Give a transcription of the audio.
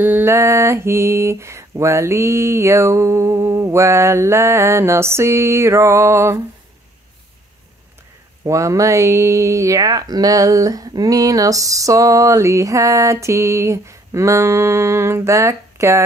الله وليا ولا نصيرا. ومن يعمل من الصالحات من ذكر.